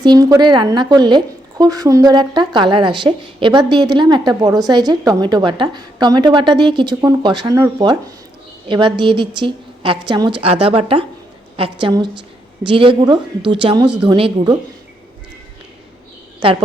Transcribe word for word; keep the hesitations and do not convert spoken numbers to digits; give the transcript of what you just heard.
সিম করে রান্না করলে খুব সুন্দর একটা কালার আসে। এবার দিয়ে দিলাম একটা বড় সাইজের টমেটো বাটা। টমেটো বাটা দিয়ে কিছুক্ষণ কষানোর পর এবার দিয়ে দিচ্ছি এক চামচ আদা বাটা, এক চামচ জিরে গুঁড়ো, দু চামচ ধনে গুঁড়ো। তারপর।